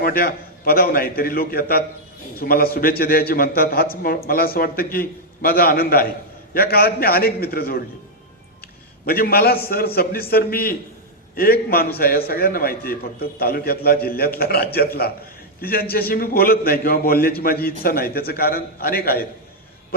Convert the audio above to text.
मोठ्या पदावर नाही तरी लोक येतात, तुम्हाला शुभेच्छा द्यायची म्हणतात. हाच मला असं वाटतं की माझा आनंद आहे. या काळात मी अनेक मित्र जोडले. म्हणजे मला सर, सबनीस सर, मी एक माणूस आहे, या सगळ्यांना माहिती आहे, फक्त तालुक्यातला, जिल्ह्यातला, राज्यातला, की ज्यांच्याशी मी बोलत नाही किंवा बोलण्याची माझी इच्छा नाही. त्याचं कारण अनेक आहेत.